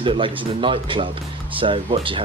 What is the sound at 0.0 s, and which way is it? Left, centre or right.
Speech, centre.